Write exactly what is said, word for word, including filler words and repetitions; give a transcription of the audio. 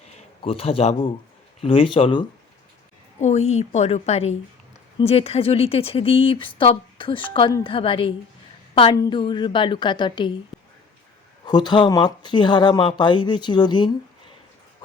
কোথা যাব লয়ে চলো। ওই পরপারে, যেথা জ্বলিতেছে দীপ স্তব্ধ স্কন্ধাবারে, পাণ্ডুর বালুকাতটে। হোথা মাতৃহারা মা পাইবে চিরদিন।